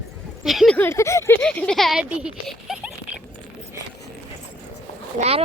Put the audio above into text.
என்னோட டேடி. வேற.